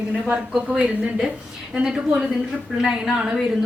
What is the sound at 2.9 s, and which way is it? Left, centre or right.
Speech, centre.